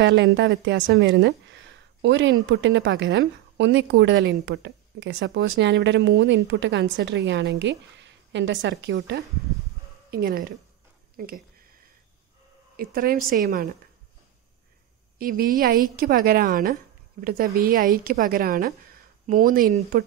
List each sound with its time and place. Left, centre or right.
0.0 s a woman's voice: right
12.7 s a woman's voice: right
15.1 s a woman's voice: right